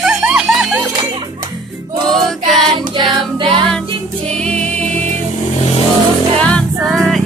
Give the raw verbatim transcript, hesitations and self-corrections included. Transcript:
Bukan jam dan cincin, bukan.